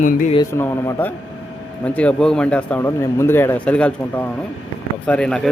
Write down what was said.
ఉంది వేస్తున్నాం అనమాట. మంచిగా భోగి మంటేస్తా ఉన్నాను. నేను ముందుగా ఇక్కడ చలి కాల్చుకుంటా ఉన్నాను. ఒకసారి నా.